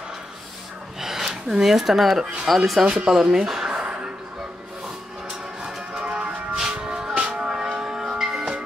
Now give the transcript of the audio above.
Las niñas están alistándose para dormir.